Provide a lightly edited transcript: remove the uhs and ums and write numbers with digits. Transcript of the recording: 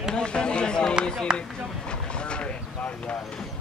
Sini, sini.